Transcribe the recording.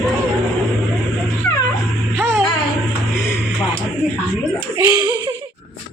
হ্যাঁ।